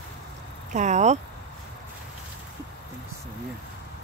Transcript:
Tas os.